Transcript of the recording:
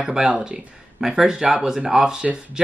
Microbiology. My first job was an off-shift.